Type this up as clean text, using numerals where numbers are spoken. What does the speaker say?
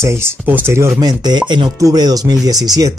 Posteriormente, en octubre de 2017,